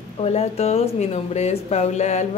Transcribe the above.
Hola a todos, mi nombre es Paula Álvarez.